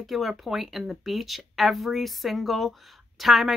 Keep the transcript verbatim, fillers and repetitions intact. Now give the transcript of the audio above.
Particular point in the beach every single time I